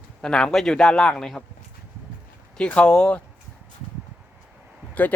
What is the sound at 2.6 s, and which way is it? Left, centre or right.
Speech, centre.